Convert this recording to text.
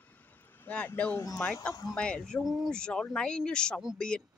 Ngả đầu mái tóc mẹ rung gió nay như sóng biển.